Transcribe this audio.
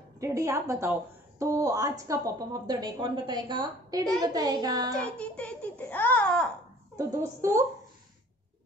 Teddy आप बताओ, तो आज का popup of the day कौन बताएगा? टेडी बताएगा। तो दोस्तों।